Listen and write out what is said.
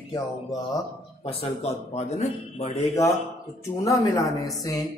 क्या होगा? फसल का उत्पादन बढ़ेगा। तो चूना मिलाने से।